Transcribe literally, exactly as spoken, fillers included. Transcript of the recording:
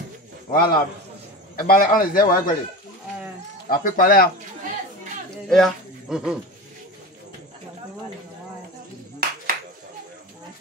Voilà. E bale on les wa gbele. Ape kpale ya. Eya. Mhm.